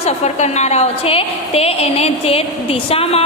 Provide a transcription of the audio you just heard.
સફર કરનારાઓ છે તે એને જે દિશામાં.